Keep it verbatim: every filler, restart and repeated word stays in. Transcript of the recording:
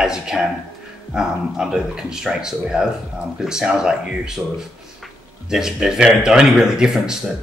As you can um, under the constraints that we have, because um, it sounds like you sort of, there's, there's very, the only really difference that